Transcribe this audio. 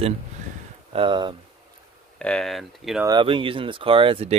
And you know, I've been using this car as a